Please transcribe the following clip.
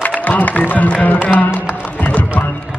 Pas ditempelkan di depan.